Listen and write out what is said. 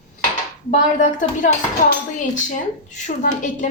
Bardakta biraz kaldığı için şuradan ekleme.